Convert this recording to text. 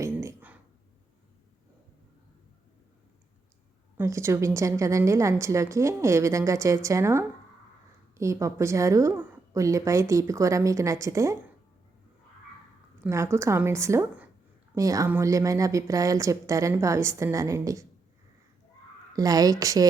మీకు చూపించాను కదండి లంచ్లోకి ఏ విధంగా చేర్చానో. ఈ పప్పుచారు ఉల్లిపాయ తీపి కూర మీకు నచ్చితే నాకు కామెంట్స్లో మీ అమూల్యమైన అభిప్రాయాలు చెప్తారని భావిస్తున్నానండి. Like, share.